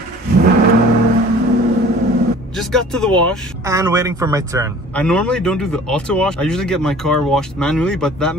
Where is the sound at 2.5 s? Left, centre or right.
Centre.